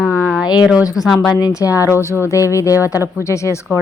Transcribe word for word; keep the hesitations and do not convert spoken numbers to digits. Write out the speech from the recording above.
ఏ రోజుకు సంబంధించి ఆ రోజు దేవి దేవతల పూజ చేసుకోవడం.